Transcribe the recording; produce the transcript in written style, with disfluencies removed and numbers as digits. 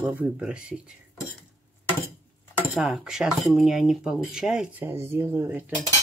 Выбросить. Так, сейчас у меня не получается, я сделаю это.